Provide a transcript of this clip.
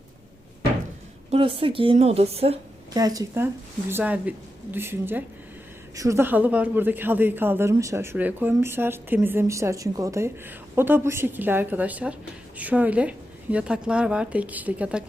Burası giyinme odası. Gerçekten güzel bir düşünce. Şurada halı var. Buradaki halıyı kaldırmışlar. Şuraya koymuşlar. Temizlemişler çünkü odayı. O da bu şekilde arkadaşlar. Şöyle yataklar var. Tek kişilik yataklar.